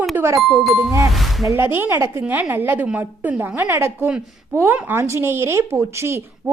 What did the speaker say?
கொண்டு வரப்போகுதுங்க. நல்லதே நடக்குங்க, நல்லது மட்டும்தாங்க நடக்கும். ஓம் ஆஞ்சநேயரே போற்றி.